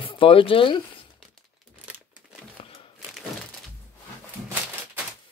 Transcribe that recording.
Foden.